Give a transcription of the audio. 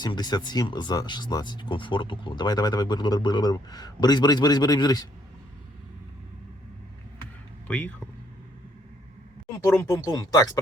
77 за 16. Комфорт, уклон. Давай, давай, давай, бр, бр, бр, бр. Брись, брись, брись, брись, брись. Поїхали. Пум-пум-пум-пум. Так.